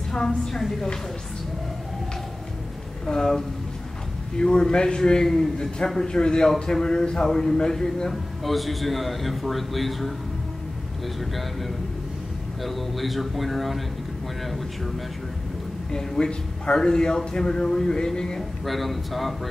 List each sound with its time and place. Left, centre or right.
0.5 s a man's voice: centre
3.1 s a man's voice: centre
8.1 s a man's voice: centre
11.1 s a man's voice: centre
15.9 s a man's voice: centre
18.7 s a man's voice: centre